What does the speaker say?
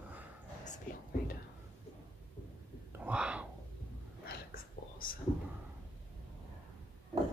It's a long way down. Wow. That looks awesome.